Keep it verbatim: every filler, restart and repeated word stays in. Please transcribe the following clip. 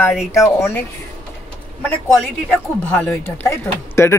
আর এটা অনেক মানে কোয়ালিটিটা খুব ভালো এটা, তাই তো? তো এটা।